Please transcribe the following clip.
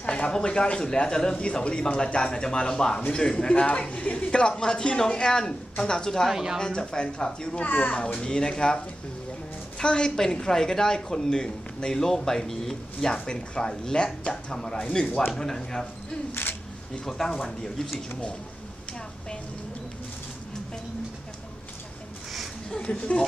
นะครับเพราะมันใกล้สุดแล้วจะเริ่มที่เสาวรีบางระจันอาจจะมาลำบากนิดหนึ่งนะครับ กลับมาที่น้องแอนคำถามสุดท้ายของน้องแอนจากแฟนคลับที่รวบรวมมาวันนี้นะครับ ถ้าให้เป็นใครก็ได้คนหนึ่งในโลกใบนี้อยากเป็นใครและจะทำอะไร1วันเท่านั้นครับ มีโควต้าวันเดียว 24 ชั่วโมง อยากเป็น อยากเป็น อยากเป็น อยากเป็น พอ